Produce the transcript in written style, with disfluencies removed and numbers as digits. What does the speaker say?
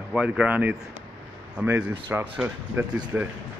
White granite, amazing structure. That is the